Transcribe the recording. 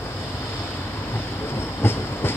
(no speech)